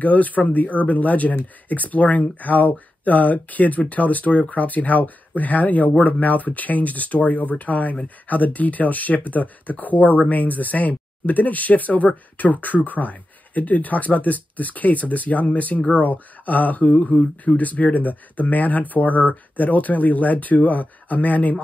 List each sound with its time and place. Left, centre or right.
0.0 s speech: left